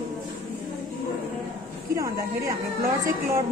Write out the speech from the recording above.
किन भन्दाखेरि हाम्रो ब्लड चाहिँ क्लट।